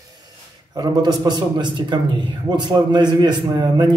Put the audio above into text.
Работоспособности камней. Вот славно известная.